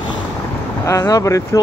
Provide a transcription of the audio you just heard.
I know, but it feels